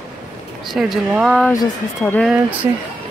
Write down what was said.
Cheio de lojas, restaurante.